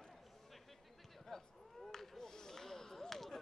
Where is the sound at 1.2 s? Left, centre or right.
Centre.